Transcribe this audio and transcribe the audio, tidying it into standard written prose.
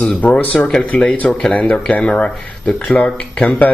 The browser, calculator, calendar, camera, the clock, compass.